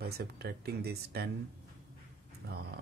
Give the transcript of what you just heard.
By subtracting this 10